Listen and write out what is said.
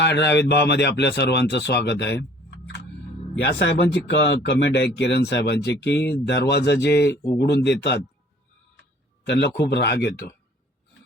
रावेत भावामध्ये आपल्या सर्वांचं स्वागत आहे. या साहेबांची कमेंट आहे, किरण साहेबांची, की दरवाजा जे उघडून देतात त्यांना खूप राग येतो.